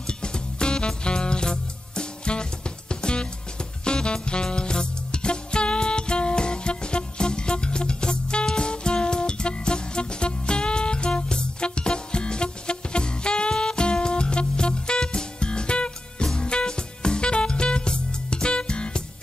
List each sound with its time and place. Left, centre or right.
0.0 s music: centre